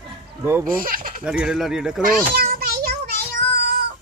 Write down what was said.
Bo, bo, lari de, lari de, karo.